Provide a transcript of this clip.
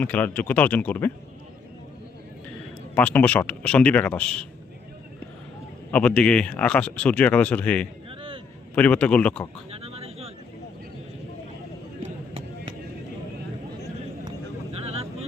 খেলার যোগ্যতা অর্জন করবে। 5 নম্বর শট সন্দীপ একাদশ, অপরদিকে আকাশ সূর্য একাদশের হয়ে পরিবর্তে গোলরক্ষক।